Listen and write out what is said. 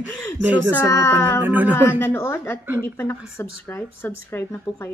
So sa mga nanonood at hindi pa nakasubscribe, subscribe na po kayo.